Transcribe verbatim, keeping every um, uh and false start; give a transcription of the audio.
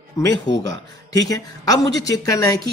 में होगा, ठीक है। अब मुझे चेक करना है कि।